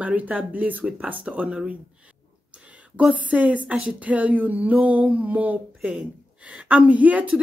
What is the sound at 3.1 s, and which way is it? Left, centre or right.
Speech, right.